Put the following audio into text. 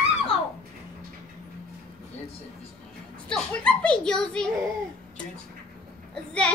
So we're gonna be using this.